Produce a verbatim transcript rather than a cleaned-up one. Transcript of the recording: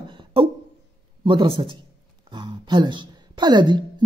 أو مدرستي. آه بحالاش؟ بحال هادي.